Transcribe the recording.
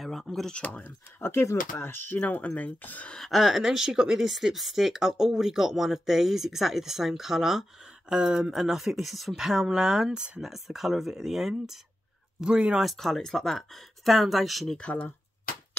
I'm going to try them. I'll give them a bash, you know what I mean? And then she got me this lipstick. I've already got one of these, exactly the same colour. And I think this is from Poundland, and that's the colour of it at the end. Really nice colour. It's like that foundation-y colour.